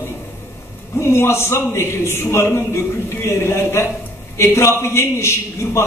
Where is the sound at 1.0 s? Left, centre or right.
Left.